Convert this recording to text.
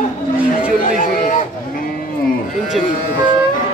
46 হলে। শুনছেন সুপ্রিয় দর্শক?